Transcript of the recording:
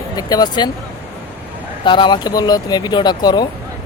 দেখতে পাচ্ছেন, তারা আমাকে বললো তুমি ভিডিওটা করো।